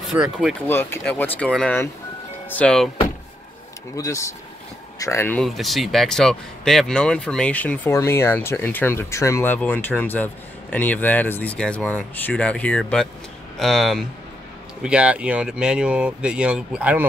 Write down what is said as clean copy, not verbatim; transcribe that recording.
For a quick look at what's going on. So we'll just try and move the seat back. So they have no information for me in terms of trim level, in terms of any of that, as these guys want to shoot out here. But we got, you know, the manual that, you know, I don't know.